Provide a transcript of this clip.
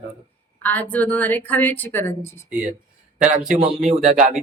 आज बनवणार आहे खव्याची करंजी. Yes. तर आमची मम्मी उद्या गावी.